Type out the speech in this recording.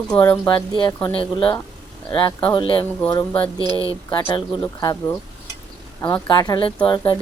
গরম ভাত দিয়ে এখন এগুলো রাখা হলে আমি গরম ভাত দিয়ে এই কাঁঠালগুলো খাবো। আমার কাঁঠালের তরকারি।